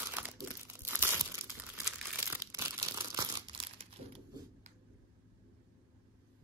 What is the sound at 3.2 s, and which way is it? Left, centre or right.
Crumpling, centre.